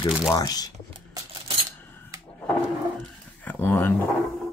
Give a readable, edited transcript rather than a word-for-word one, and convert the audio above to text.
Good wash. That one.